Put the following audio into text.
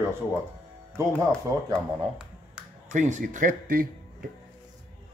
Jag så att de här förkammarna finns i 30.